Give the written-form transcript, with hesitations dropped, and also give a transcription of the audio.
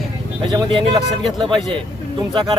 त्याच्यामध्ये यांनी लक्षात घेतलं पाहिजे तुमचा.